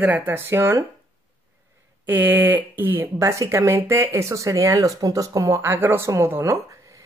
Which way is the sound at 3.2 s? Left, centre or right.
Right.